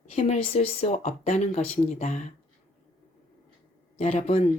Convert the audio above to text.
힘을 쓸 수 없다는 것입니다. 여러분,